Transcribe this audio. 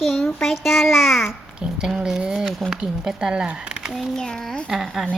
กิ่งไปตลาด เก่งจังเลยกุ้งกิ่งไปตลาด เนี่ย อ่านให้